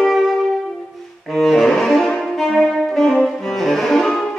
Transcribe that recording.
(no speech)